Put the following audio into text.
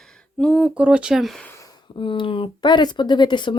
Ну, коротше, перець подивитися.